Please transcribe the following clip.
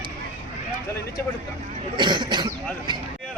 चलो नीचे बैठो।